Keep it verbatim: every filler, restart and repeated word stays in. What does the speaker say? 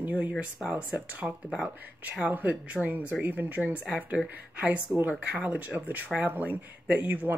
You or your spouse have talked about childhood dreams or even dreams after high school or college of the traveling that you've wanted.